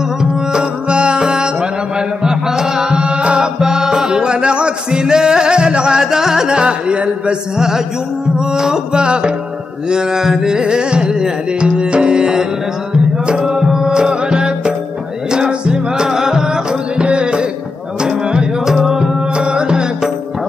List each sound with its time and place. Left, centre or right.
0.2 s music: right
7.5 s mantra: centre
8.5 s music: centre
19.3 s music: right